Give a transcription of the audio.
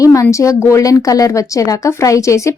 మంచిగా golden colour వచ్చేదాకా fry చేసి.